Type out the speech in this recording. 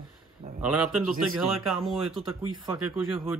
Nevím. Ale na ten dotek, Zjistím. Hele kámo, je to takový fakt jako, že hodně.